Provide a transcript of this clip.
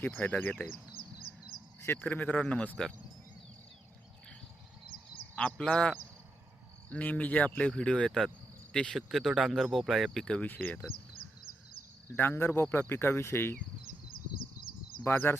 फायदा घेता येईल. शेतकरी मित्रांनो, नमस्कार. आपला नेहमी जे आपले व्हिडिओ येतात ते शक्यतो डांगर भोपळा या पिकाविषयी येतात. डांगर भोपळा पिकाविषयी बाजार.